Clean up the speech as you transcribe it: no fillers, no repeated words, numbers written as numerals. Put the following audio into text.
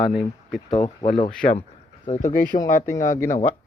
6, 7, 8, 9. So ito guys yung ating ginawa.